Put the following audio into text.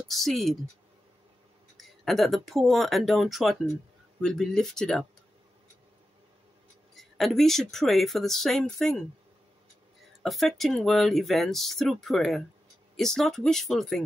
Succeed, and that the poor and downtrodden will be lifted up. And we should pray for the same thing. Affecting world events through prayer is not wishful thinking.